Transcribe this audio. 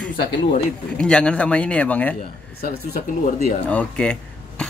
Susah keluar itu. Jangan sama ini ya, Bang ya. Ya, susah keluar dia. Oke.